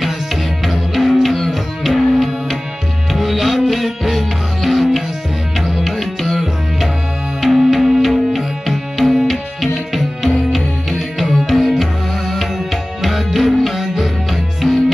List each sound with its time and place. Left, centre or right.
0.0 s music: centre